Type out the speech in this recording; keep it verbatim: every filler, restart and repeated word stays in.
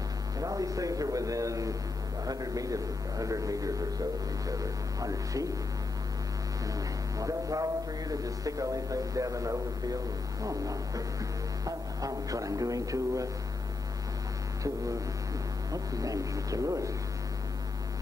And all these things are within a hundred meters, a hundred meters or so of each other. Hundred feet. Is that a problem for you to just stick all these things down in an open field? Oh, no. I, I, that's what I'm doing to, uh, to, uh, what's his name, to Lewis.